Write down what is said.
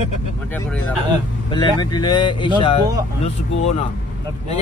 မ့ၢ်တဲပရ့သး ပလဲၤမ့ၢ်တုၤလၢ Asia North School နီၤ.